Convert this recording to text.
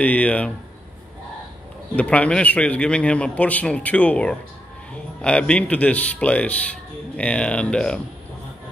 The Prime Minister is giving him a personal tour. I've been to this place, and